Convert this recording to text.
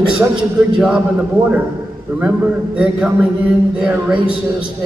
Such a good job on the border. Remember, they're coming in, they're racist.